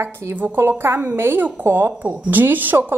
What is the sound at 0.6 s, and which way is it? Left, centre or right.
A woman's voice, right.